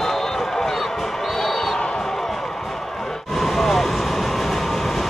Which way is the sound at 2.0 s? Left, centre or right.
Centre.